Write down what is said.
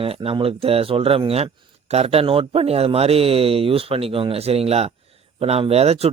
நம்மளுக்கு சொல்கிறவங்க கரெக்டாக நோட் பண்ணி அது மாதிரி யூஸ் பண்ணிக்கோங்க, சரிங்களா? இப்போ நாம் விதைச்சு.